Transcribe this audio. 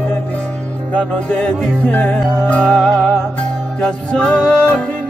Θέλεις χάνονται τυχαία. Κι ας ψάχνεις.